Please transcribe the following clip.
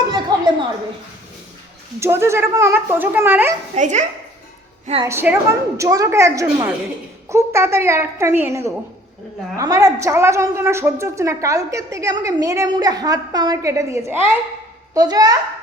খাবলে খাবলে মারবে। জোজো যেরকম আমার তোজোকে মারে, এই যে, হ্যাঁ, সেরকম জোজোকে একজন মারবে। খুব তাড়াতাড়ি আর একটা আমি এনে দেবো। আমার আর জ্বালা যন্ত্রণা সহ্য হচ্ছে না। কালকের থেকে আমাকে মেরে মুড়ে হাত পা আমার কেটে দিয়েছে। এই তোজো।